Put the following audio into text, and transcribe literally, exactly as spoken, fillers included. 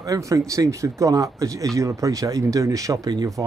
Everything seems to have gone up, as, as you'll appreciate, even doing the shopping, you'll find.